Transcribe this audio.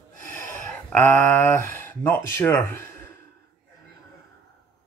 Not sure.